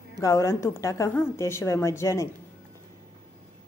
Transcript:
गावरान तूप टाका हां, त्याशिवाय मज्जा नाही.